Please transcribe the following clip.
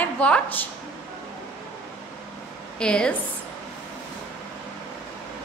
Watch is.